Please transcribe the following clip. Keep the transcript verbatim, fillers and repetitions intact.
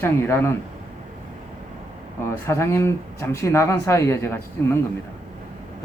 일하는 어, 사장님 잠시 나간 사이에 제가 찍는 겁니다.